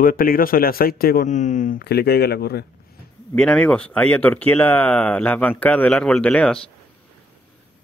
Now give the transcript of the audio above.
Súper peligroso el aceite con que le caiga la correa. Bien amigos, ahí atorqué las bancadas del árbol de levas.